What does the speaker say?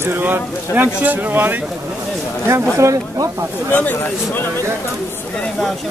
Hemşe. Hem kusura. Hoppa.